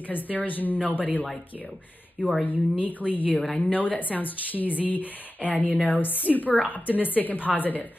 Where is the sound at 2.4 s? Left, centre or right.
Left.